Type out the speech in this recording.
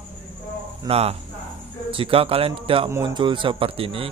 Nah, jika kalian tidak muncul seperti ini,